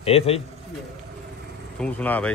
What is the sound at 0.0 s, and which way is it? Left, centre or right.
Speech, centre.